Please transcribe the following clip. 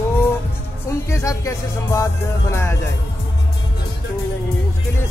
तो उनके साथ कैसे संवाद बनाया जाए, तो उसके लिए।